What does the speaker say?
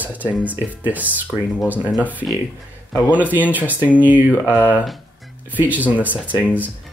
Settings if this screen wasn't enough for you. One of the interesting new features on the settings